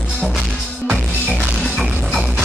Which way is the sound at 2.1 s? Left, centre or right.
Centre.